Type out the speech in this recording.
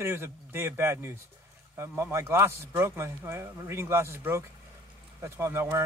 Today was a day of bad news. My glasses broke, my reading glasses broke. That's why I'm not wearing.